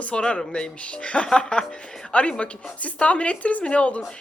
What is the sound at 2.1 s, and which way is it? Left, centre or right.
A man's voice, left.